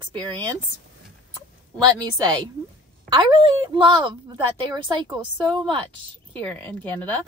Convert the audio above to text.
Experience, let me say, I really love that they recycle so much here in Canada.